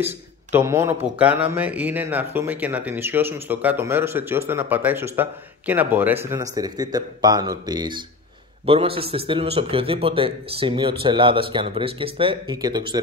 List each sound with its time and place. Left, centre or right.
0.5 s a man's voice: centre